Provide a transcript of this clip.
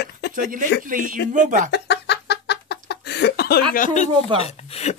So you're literally eating rubber. Oh, Actual rubber.